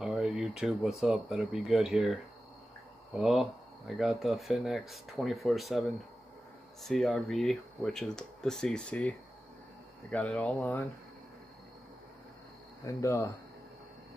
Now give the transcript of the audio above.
Alright, YouTube, what's up? Better be good here. Well, I got the Finnex 24/7 CRV, which is the CC. I got it all on. And